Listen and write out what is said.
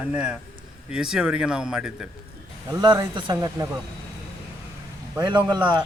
ಮಾನ್ಯ AC ಅವರಿಗೆ ನಾವು ಮಾಡಿದ್ದೇವೆ. ಎಲ್ಲ ರೈತ ಸಂಘಟನೆಗಳು ಬೈಲಹೊಂಗಲ.